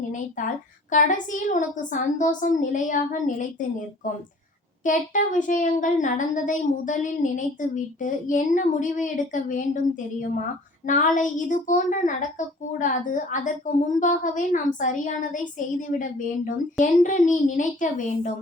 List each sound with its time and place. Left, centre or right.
0.1 s speech: left